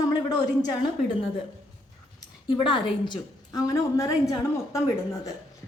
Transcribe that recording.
നമ്മളിവിടെ 1 ഇഞ്ചാണ് വിടുന്നത്, ഇവിടെ 1/2 ഇഞ്ചും, അങ്ങനെ 1.5 ഇഞ്ചാണ് മൊത്തം വിടുന്നത്.